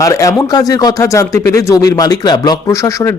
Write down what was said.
আর এমন কাজের কথা জানতে পেরে জমির মালিকরা ব্লক প্রশাসনের।